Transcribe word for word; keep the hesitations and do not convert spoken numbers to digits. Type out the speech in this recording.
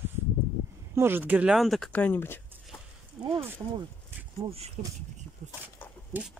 Может, гирлянда какая-нибудь. Может, а может, может, шторки какие просто. Нет?